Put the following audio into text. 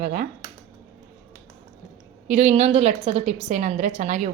ಇವಾಗ ಇದು ಇನ್ನೊಂದು ಲಟ್ಸೋದು ಟಿಪ್ಸ್ ಏನಂದರೆ, ಚೆನ್ನಾಗಿ.